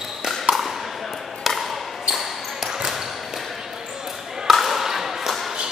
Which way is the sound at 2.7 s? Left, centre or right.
Centre.